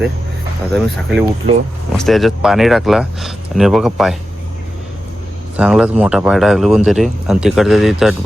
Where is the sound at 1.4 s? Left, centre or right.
Right.